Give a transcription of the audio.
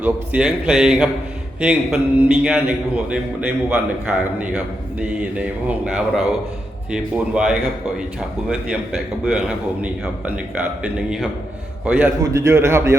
หลบเสียงเพลงครับ เพลงมันมีงานอย่างผมในหมู่บ้านหนึ่งขาครับนี่ครับนี่ในห้องน้ำเราเทปูนไว้ครับก็อิฉาบปูนไว้เตรียมแปะกระเบื้องครับผมนี่ครับบรรยากาศเป็นอย่างนี้ครับขออนุญาตพูดเยอะๆนะครับเดี๋ยว